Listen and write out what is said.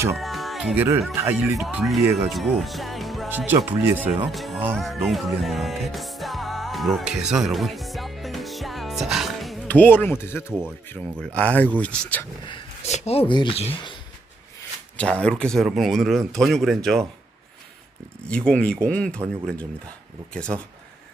두 개를 다 일일이 분리해가지고 진짜 분리했어요. 아, 너무 불리한 나한테. 이렇게 해서 여러분 싹 도어를 못했어요. 도어 빌어먹을. 아이고 진짜. 아, 왜 이러지? 자, 이렇게 해서 여러분 오늘은 더 뉴 그랜저 2020 더 뉴 그랜저입니다. 이렇게 해서.